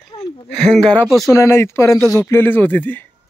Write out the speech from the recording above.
घरापासून आहे ना इथपर्यंत झोपलेलीच होती ती.